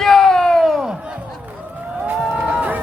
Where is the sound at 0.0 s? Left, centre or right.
Centre.